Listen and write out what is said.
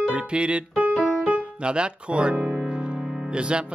Repeated. Now that chord is emphasized.